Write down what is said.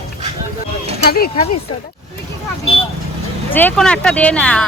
খাবি খাবি সোডা? তুই কি খাবি? যে কোনো একটা দে না।